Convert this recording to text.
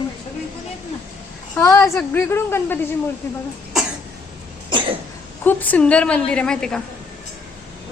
हा, सगळीकडून गणपतीची मूर्ती बघा. खूप सुंदर मंदिर आहे, माहिती का?